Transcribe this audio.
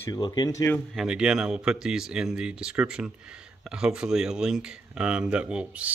To look into, and again, I will put these in the description, hopefully a link that will